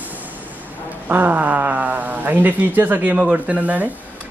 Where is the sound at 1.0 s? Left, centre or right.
Right.